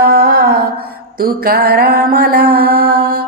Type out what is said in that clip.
तुकारामाला.